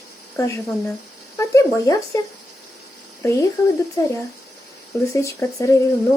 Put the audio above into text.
Каже вона, а ти боявся. Приїхали до царя. Лисичка цареві в